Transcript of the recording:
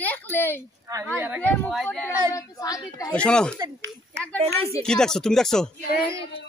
শোনো, কি দেখছো তুমি? দেখছো?